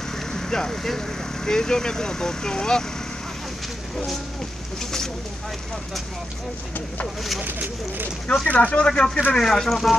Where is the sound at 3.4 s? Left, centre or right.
Centre.